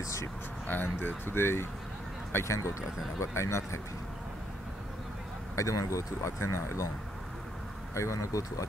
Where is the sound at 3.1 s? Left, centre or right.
Left.